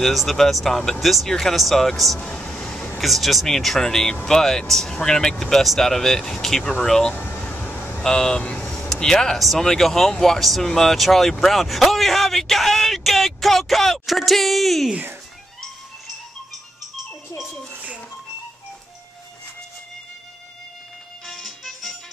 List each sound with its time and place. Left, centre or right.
0.0 s speech: centre
2.1 s speech: centre
3.0 s speech: centre
7.2 s vehicle: left
8.0 s speech: centre
8.5 s vehicle: left
8.7 s a sound: centre
9.4 s speech: centre
21.3 s music: centre